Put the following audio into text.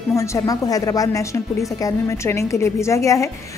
मोहन शर्मा को Hyderabad national police academy में training के लिए भेजा गया है।